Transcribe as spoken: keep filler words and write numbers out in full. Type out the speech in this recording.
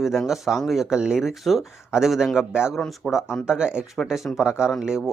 విధంగా సాంగ్ యొక్క లిరిక్స్, అదేవిధంగా బ్యాక్గ్రౌండ్స్ కూడా అంతగా ఎక్స్పెక్టేషన్ ప్రకారం లేవు.